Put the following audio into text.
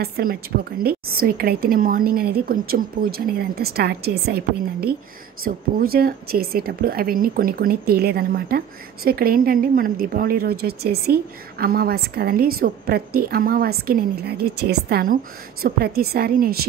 అస్సలు మర్చిపోకండి. సో ఇక్కడైతే నేను మార్నింగ్ అనేది కొంచెం పూజ అనేది అంతా స్టార్ట్ చేసి అయిపోయిందండి. సో పూజ చేసేటప్పుడు అవన్నీ కొన్ని కొన్ని తీయలేదనమాట. సో ఇక్కడ ఏంటంటే మనం దీపావళి రోజు వచ్చేసి అమావాస్య కదండి. సో ప్రతి అమావాస్యకి నేను ఇలాగే చేస్తాను. సో ప్రతిసారి నేను